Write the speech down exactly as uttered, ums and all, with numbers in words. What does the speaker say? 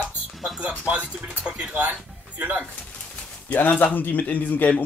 Hat gesagt, schmeiße ich dir mit ins Paket rein. Vielen Dank. Die anderen Sachen, die mit in diesem Game